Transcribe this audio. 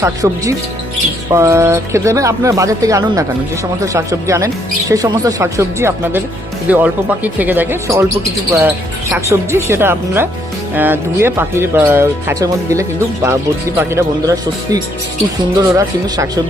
শাকসবজি খেতে দেবেন। আপনারা বাজার থেকে আনুন না কেন, যে সমস্ত শাকসবজি আনেন সেই সমস্ত শাকসবজি আপনাদের যদি অল্প পাখি থেকে দেখে, সে অল্প কিছু শাকসবজি সেটা আপনারা ধুয়ে পাখির খাঁচার মধ্যে দিলে কিন্তু বদ্রি পাখিরা বন্ধুরা সত্যি খুব সুন্দর ওরা কিন্তু শাকসবজি।